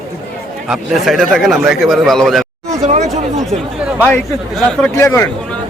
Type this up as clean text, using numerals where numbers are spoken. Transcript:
আপনি সাইডে থাকেন, আমরা একেবারে ভালো। অনেক ছবি তুলছেন ভাই, একটু রাস্তাটা ক্লিয়ার করেন।